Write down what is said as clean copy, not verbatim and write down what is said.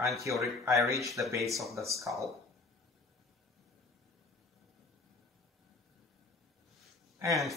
until I reach the base of the skull. And